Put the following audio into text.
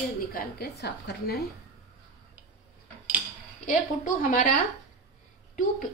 ये निकाल के साफ करना है। ये पुट्टू हमारा 2।